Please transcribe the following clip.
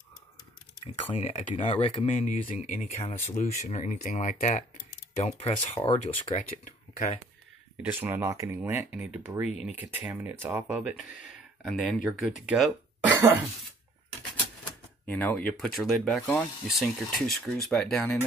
and clean it. I do not recommend using any kind of solution or anything like that. Don't press hard, you'll scratch it, okay? You just want to knock any lint, any debris, any contaminants off of it, and then you're good to go. You know, you put your lid back on, you sink your two screws back down in.